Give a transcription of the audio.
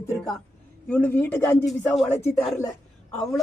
இருக்கான். இவனு வீட்டுக்கு 5 பைசா உழைச்சி தரல. அவ்வளோ.